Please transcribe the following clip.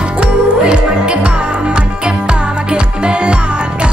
Ooh, ma che va, ma che va, ma che bella.